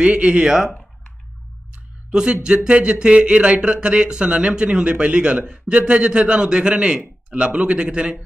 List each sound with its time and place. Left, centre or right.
0.0 s speech: right
2.0 s a sound: centre
2.4 s speech: centre